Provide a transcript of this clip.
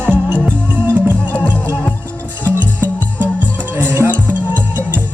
นี่ครับ